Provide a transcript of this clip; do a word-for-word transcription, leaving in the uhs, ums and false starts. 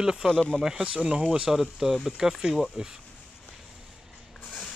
يلفها لما ما يحس انه هو صارت بتكفي يوقف.